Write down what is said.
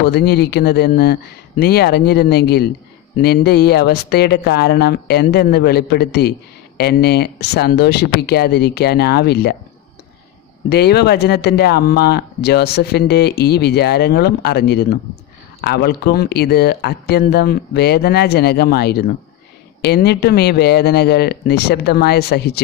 പൊതിഞ്ഞിരിക്കുന്നതെന്ന് നീ അറിഞ്ഞിരുന്നെങ്കിൽ നിന്റെ ഈ അവസ്ഥയുടെ കാരണം എന്തെന്ന് വെളിപ്പെടുത്തി എന്നെ സന്തോഷിപ്പിക്കാതിരിക്കാനാവില്ല. ദൈവവചനത്തിന്റെ അമ്മ ജോസഫിന്റെ ഈ വിചാരങ്ങളും അറിഞ്ഞിരുന്നു. അവൾക്കും ഇത് അത്യന്തം വേദനാജനകമായിരുന്നു. എന്നിട്ടും ഈ വേദനകൾ നിശബ്ദമായി സഹിച്ചു.